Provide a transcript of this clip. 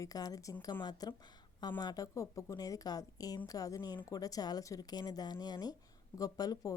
కాని జింక మాత్రం ఆ మాటకు ఒప్పుకునేది కాదు. ఏం కాదు, నేను కూడా చాలా చురుకైన దాన్ని అని గొప్పలు.